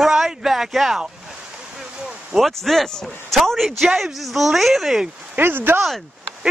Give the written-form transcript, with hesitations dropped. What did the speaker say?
Right back out. What's this? Tony James is leaving. He's done.